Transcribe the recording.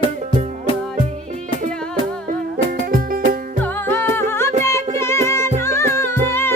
ছাড়িয়া? তবে কেন?